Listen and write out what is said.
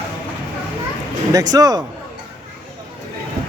দেখছো?